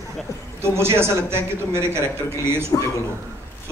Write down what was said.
तो मुझे ऐसा लगता है कि तुम मेरे कैरेक्टर के लिए सूटेबल हो।